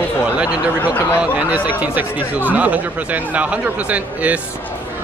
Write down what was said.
For a legendary Pokemon, and it's 1862, not 100%. Now 100% is